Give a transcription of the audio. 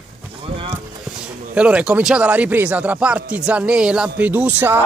E allora è cominciata la ripresa tra Partizan e Lampedusa.